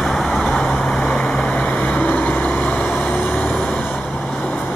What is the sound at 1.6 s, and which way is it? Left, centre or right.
Vehicle, left.